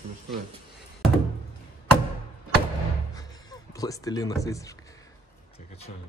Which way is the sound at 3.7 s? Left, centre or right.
Centre.